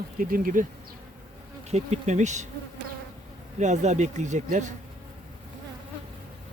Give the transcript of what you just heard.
Dediğim gibi kek bitmemiş. Biraz daha bekleyecekler.